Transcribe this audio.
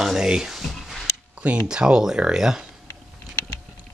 On a clean towel area.